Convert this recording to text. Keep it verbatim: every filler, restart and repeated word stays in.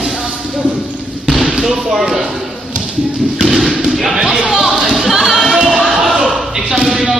So far away. Ja. Ik zou het.